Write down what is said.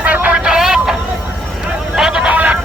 পরিচালক গতকাল।